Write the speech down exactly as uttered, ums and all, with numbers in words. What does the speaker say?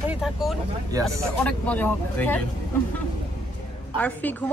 থাকুন। Yes. অনেক মজা হবে। Thank you. Arfi.